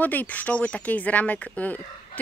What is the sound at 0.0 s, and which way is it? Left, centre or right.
Speech, left.